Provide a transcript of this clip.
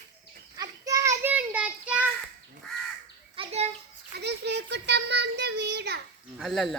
അച്ഛാ, അതുണ്ട് അച്ഛാ. അത് ശ്രീകുട്ടമ്മാന്റെ വീടാ. അല്ലല്ല.